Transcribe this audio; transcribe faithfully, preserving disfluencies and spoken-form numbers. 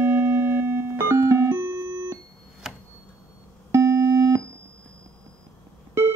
(no speech)